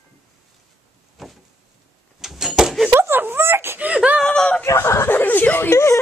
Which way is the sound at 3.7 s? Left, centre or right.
Right.